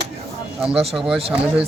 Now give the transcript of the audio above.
আমরা সবাই সামিল হয়েছি।